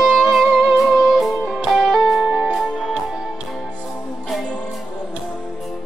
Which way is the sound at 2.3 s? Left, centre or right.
Right.